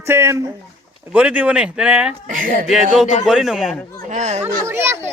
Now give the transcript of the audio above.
গড়ি দিব নে তেনে বিয়ে যৌতুক গড়ি নমু। হ্যাঁ।